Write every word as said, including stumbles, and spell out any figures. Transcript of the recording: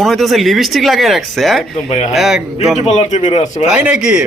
মনে হইতেছে লিপস্টিক লাগিয়ে রাখছে, হ্যাঁ? একদম ভাইয়া, একদম। বিউটি পার্লার থেকে বেরোয় আসছে ভাই। তাই নাকি?